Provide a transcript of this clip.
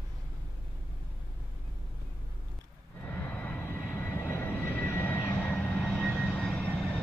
(no speech)